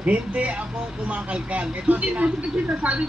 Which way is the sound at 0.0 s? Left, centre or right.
Right.